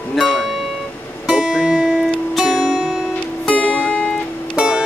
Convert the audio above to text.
9. Open, 2, 4, 5.